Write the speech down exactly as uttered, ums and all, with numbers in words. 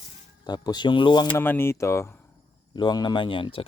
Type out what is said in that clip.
Tapos yung luwang naman nito, luwang naman yan. Tsaka